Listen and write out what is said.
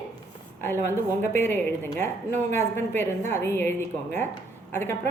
அதில் வந்து உங்கள் பேரை எழுதுங்க. இன்னும் உங்கள் ஹஸ்பண்ட் பேர் இருந்தால் அதையும் எழுதிக்கோங்க. அதுக்கப்புறம்.